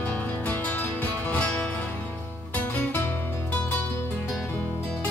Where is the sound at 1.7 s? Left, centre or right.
Left.